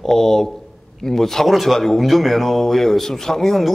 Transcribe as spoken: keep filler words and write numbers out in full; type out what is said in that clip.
어 뭐 사고를 쳐가지고 운전면허에 의해서 사- 이건 누구